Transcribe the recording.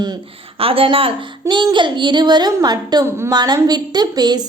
அதனால் நீங்கள் இருவரும் மட்டும் மனம் விட்டு பேச.